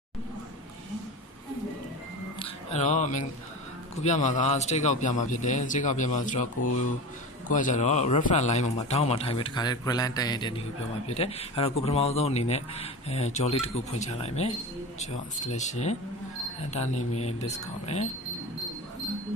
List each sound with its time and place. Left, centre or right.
2.3 s music: centre
4.0 s a man's voice: left
7.5 s a man's voice: left
17.1 s a man's voice: centre